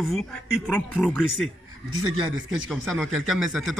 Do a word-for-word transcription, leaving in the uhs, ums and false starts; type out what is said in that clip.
Vous, ils pourront progresser. Mais tu sais qu'il y a des sketchs comme ça, donc quelqu'un met sa tête.